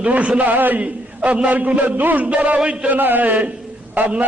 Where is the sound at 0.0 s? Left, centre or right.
Right.